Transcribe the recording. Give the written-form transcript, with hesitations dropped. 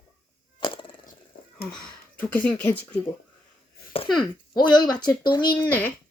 좋게 생각해야지. 그리고 여기 마치 똥이 있네.